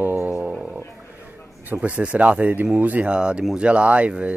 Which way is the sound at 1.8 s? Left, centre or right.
Right.